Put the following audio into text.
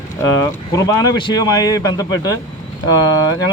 കുർബാന വിഷയവുമായി ബന്ധപ്പെട്ട് ഞങ്ങൾ.